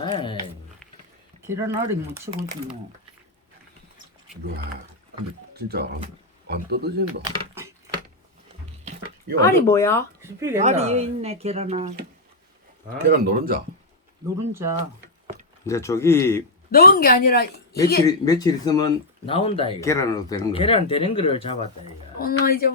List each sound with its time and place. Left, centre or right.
0.0 s a sound: centre
1.4 s speech: centre
5.5 s speech: right
7.3 s a sound: centre
8.8 s a sound: right
9.4 s speech: centre
10.2 s speech: centre
10.6 s speech: right
13.1 s speech: right
14.5 s speech: centre
15.6 s speech: centre
16.7 s a woman's voice: left
18.0 s speech: centre
22.2 s a woman's voice: left